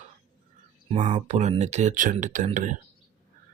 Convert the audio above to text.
మా అప్పులన్నీ తీర్చండి తండ్రి.